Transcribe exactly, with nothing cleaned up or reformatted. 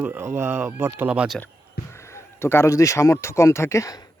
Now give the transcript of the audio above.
বটতলা বাজার। তো কারো যদি সামর্থ্য কম থাকে।